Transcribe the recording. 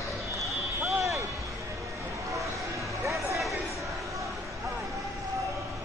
Time. 10 seconds. Time.